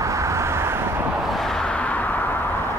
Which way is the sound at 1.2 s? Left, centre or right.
Centre.